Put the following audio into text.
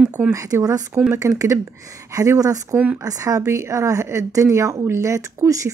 حديو راسكم، ما كنكذب، حديو راسكم أصحابي، راه الدنيا ولات كلشي.